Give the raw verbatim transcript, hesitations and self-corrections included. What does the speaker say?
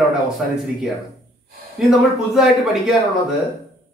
അവിടെ അവസാനിച്ചിരിക്കുകയാണ്. ഇനി നമ്മൾ പുതുതായിട്ട് പഠിക്കാനുള്ളത്.